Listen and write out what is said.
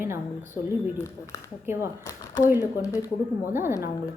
நான் உங்களுக்கு சொல்லி வீடியோ போடுறேன். ஓகேவா? கோயிலில் கொண்டு போய் கொடுக்கும்போது அதை நான் உங்களுக்கு.